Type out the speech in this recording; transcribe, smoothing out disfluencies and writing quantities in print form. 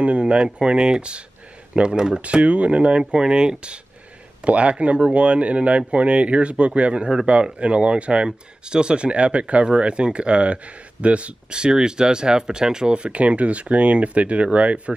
In a 9.8, Nova number 2 in a 9.8, Black number 1 in a 9.8. Here's a book we haven't heard about in a long time. Still such an epic cover. I think this series does have potential if it came to the screen, if they did it right, for